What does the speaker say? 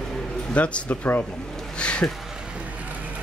That's the problem.